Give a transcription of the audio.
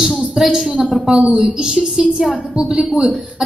Строчу напропалую, ищу в сетях и публикую.